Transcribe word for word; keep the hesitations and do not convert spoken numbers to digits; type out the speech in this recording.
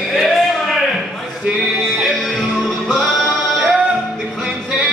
Still the blood that claims.